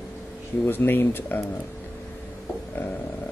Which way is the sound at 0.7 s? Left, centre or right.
Left.